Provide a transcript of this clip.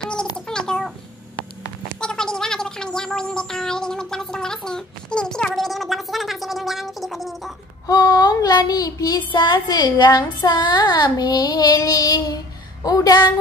आंनि लिपस्टिक फुननायखौ। लोगोफोर, दिनैबो आंहा जेबो खामानि गैया, बरिं बेकार, ओरैनो मोद्लामोसि दंलागासिनो। दिनैनि भिडिअआबो बेबायदिनो मोद्लामोसि जानानै थांसिगोन बायदि मोनबाय आं आंनि भिडिअखौ दिनैनिखौ। हंलानि फिसाजो आं सामेलि उदां।